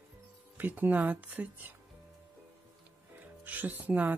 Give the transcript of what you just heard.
15, 16.